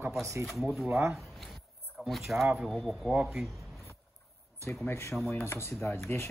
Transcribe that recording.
Capacete modular, escamoteável, Robocop, não sei como é que chamam aí na sua cidade. Deixa